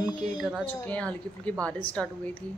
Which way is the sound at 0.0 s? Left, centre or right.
Centre.